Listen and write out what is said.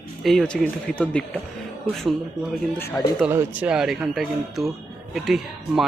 এই হচ্ছে কিন্তু ভিতর দিকটা খুব সুন্দরভাবে কিন্তু সাজিয়ে তোলা হচ্ছে। আর এখানটায় কিন্তু একটি।